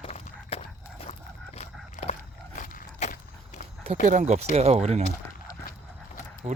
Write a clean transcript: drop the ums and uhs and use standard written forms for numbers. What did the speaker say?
특별한 거 없어요, 우리는.